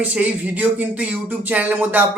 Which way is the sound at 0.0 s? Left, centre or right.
Right.